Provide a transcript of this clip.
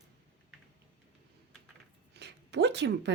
Потім